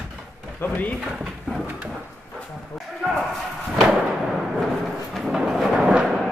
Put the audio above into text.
Dobrý.